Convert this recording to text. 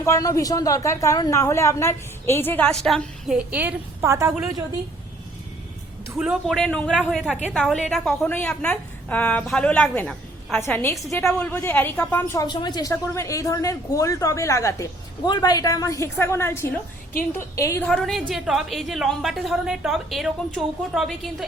করানো ভীষণ দরকার, কারণ না হলে আপনার এই যে গাছটা, এর পাতাগুলো যদি ধুলো পড়ে নোংরা হয়ে থাকে তাহলে এটা কখনোই আপনার ভালো লাগবে না। আচ্ছা, নেক্সট যেটা বলবো যে অ্যারিকা পাম সবসময় চেষ্টা করবেন এই ধরনের গোল টবে লাগাতে। গোল বা এটা আমার হেক্সাগোনাল ছিল, কিন্তু এই ধরনের যে টব, এই যে লম্বাটে ধরনের টব, এরকম চৌকো টবে কিন্তু